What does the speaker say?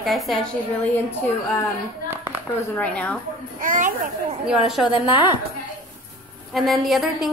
Like I said, she's really into Frozen right now. You want to show them that? And then the other thing